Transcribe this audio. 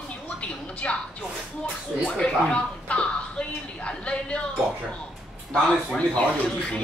牛顶架就豁出我这张大黑脸来了。不好吃，妈那水蜜桃就一口。